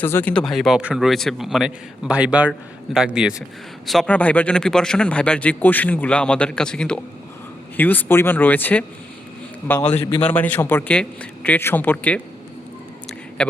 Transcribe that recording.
কিন্তু viva option রয়েছে, মানে ভাইবার ডাক দিয়েছে। সো আপনার ভাইবার জন্য প্রিপারেশন নেন। ভাইবার যে কোশ্চেনগুলো আমাদের কাছে কিন্তু হিউজ পরিমাণ রয়েছে বাংলাদেশ বিমান বাহিনী সম্পর্কে, ট্রেড সম্পর্কে।